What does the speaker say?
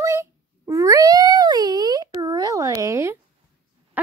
Really? Really? Really?